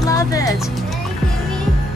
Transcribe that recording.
Love it.